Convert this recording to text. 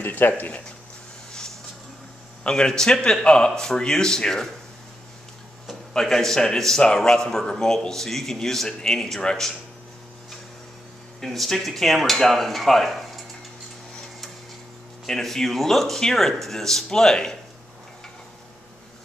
Detecting it. I'm going to tip it up for use here. Like I said, it's Rothenberger Mobile, so you can use it in any direction. And stick the camera down in the pipe. And if you look here at the display,